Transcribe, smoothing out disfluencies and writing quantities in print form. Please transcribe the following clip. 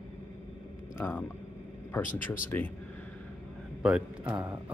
Parcentricity. But